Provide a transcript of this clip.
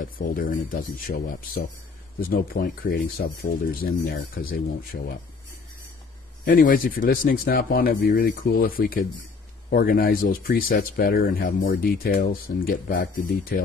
Folder and it doesn't show up. So there's no point creating subfolders in there because they won't show up. Anyways, if you're listening, Snap-on, it'd be really cool if we could organize those presets better and have more details and get back the details.